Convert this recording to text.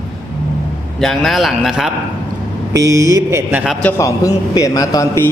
ยางหน้าหลังนะครับ ปี 21 นะครับ เจ้าของเพิ่งเปลี่ยนมาตอนปี